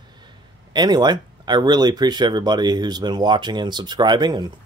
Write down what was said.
Anyway, I really appreciate everybody who's been watching and subscribing, and